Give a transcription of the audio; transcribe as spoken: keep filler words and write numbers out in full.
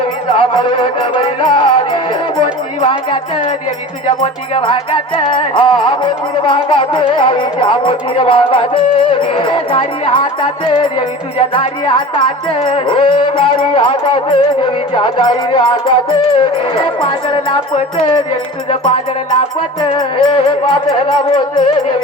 देवीचा मळवट भरिला रे. मोती भागात देवी तुझ्या मोती ग भागात. हा मोतीर भागात आईच्या मोतीर भागात. दारी हातात देवी तुझ्या दारी हातात. हो दारी हातात देवीच्या दारी हातात. पाजळ लापत देवी तुझं पाजळ लापत. हे पातळा बोत देवी.